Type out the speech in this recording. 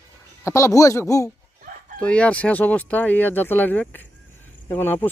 আর পালা ভু আসবে ভু। তো ইয়ার শেষ অবস্থা, ইয়ার যাতে লাগবে এখন আপু।